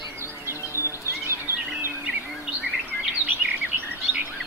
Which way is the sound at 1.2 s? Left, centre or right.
Right.